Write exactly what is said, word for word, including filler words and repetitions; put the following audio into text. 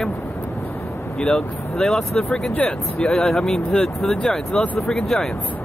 You know, they lost to the freaking Jets. I mean, to, to the Giants. They lost to the freaking Giants.